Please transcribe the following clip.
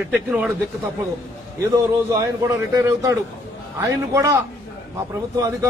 చెట్టెక్కిన వాడు దిక్కు తప్పదు. ఏదో రోజు ఆయన కూడా రిటైర్ అవుతాడు. ఆయన కూడా మా ప్రభుత్వం అధికారులు.